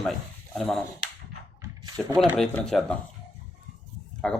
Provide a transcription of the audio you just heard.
అని మనం చెప్పుకునే ప్రయత్నం చేద్దాం.